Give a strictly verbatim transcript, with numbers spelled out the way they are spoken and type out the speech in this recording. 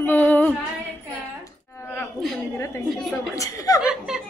Thank you so much.